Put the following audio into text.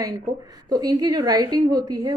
को। तो इनकी जो राइटिंग होती है।